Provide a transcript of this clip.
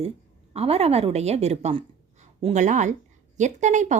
அவரவருடைய விருப்பம். உங்களால் எத்தனை.